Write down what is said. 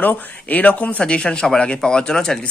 এইরকম সাজেশন সবার আগে পাওয়ার জন্য চ্যানেলটি।